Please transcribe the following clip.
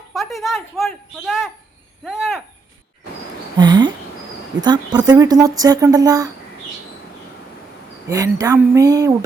പട്ടി നായ് കോഴി. ഇതപ്പുറത്തെ വീട്ടിൽ നിന്ന് ഒച്ചേക്കണ്ടല്ല. എന്റെ അമ്മേ.